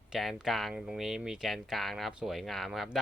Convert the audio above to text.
แกนกลางตรงนี้มีแกนกลางนะครับ สวยงามครับ